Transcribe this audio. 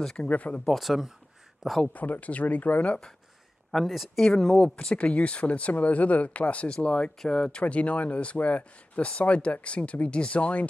Can grip at the bottom. The whole product has really grown up. And it's even more particularly useful in some of those other classes like 29ers, where the side decks seem to be designed